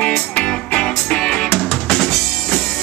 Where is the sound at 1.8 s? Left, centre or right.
Centre.